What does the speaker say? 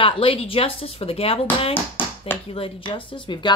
Got Lady Justice for the gavel bang. Thank you, Lady Justice. We've got